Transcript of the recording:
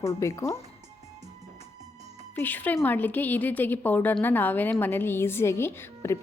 ಕೊಡಬೇಕು. Fish fry ಮಾಡಲಿಕ್ಕೆ ಈ ರೀತಿಯಾಗಿ ಪೌಡರ್ನ ನಾವೇ ಮನೇಲಿ ಈಸಿಯಾಗಿ.